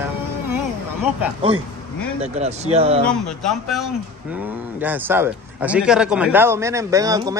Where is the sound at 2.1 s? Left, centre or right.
Centre.